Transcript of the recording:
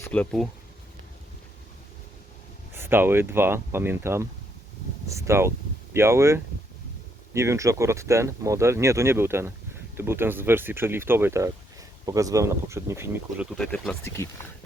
Sklepu. Stały dwa, pamiętam. Stał biały. Nie wiem, czy akurat ten model. Nie, to nie był ten. To był ten z wersji przedliftowej, tak jak pokazywałem na poprzednim filmiku, że tutaj te plastiki.